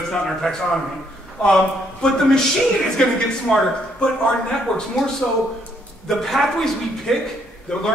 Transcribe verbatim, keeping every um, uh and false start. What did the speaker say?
It's not in our taxonomy. Um, but the machine is gonna get smarter. But our networks, more so, the pathways we pick, the learning.